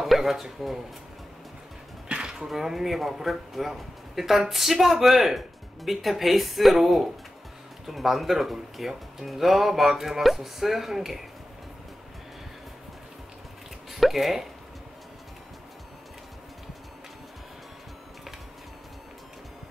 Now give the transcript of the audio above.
해가지고 100% 현미밥을 했고요. 일단 치밥을 밑에 베이스로 좀 만들어 놓을게요. 먼저 마그마 소스 1개, 2개,